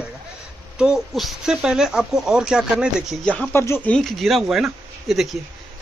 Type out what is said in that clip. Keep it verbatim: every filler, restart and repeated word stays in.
तो उससे पहले आपको और क्या करना है, देखिए यहाँ पर जो इंक गिरा हुआ है ना, ये देखिए।